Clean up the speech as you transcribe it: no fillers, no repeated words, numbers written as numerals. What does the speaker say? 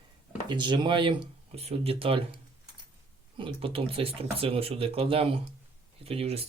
Піджимаємо ось цю деталь. Ну і потім цей струбцину сюди кладемо. І тоді вже.